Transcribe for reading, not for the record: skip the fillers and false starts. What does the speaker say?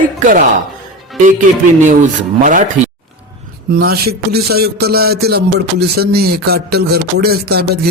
करा AKP news Marathi. Nashik police आयुक्तालयातील Ambad पोलिसांनी एका अट्टल घरफोड्यास ताब्यात.